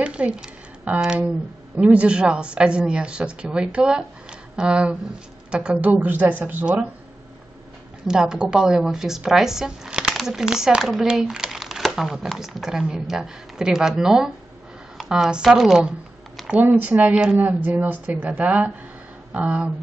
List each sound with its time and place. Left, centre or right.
0.0 s a woman's voice: centre
8.1 s speech: centre
16.6 s a woman's voice: right